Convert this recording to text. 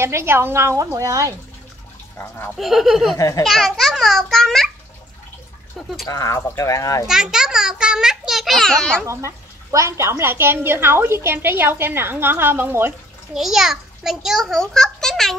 Kem trái dâu ngon quá muội ơi. Còn học. Còn có một con mắt. Có học rồi các bạn ơi. Còn có một con mắt nha các bạn. Có một con mắt. Quan trọng là kem dưa hấu với kem trái dâu, kem nào ăn ngon hơn bạn muội? Vậy giờ mình chưa thưởng thức cái này.